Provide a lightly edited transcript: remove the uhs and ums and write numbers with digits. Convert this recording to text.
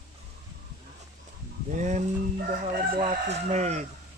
Then the hollow block is made.